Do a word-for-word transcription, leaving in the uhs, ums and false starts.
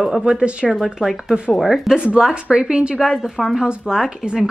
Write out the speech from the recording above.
Of what this chair looked like before. This black spray paint, you guys, the farmhouse black, is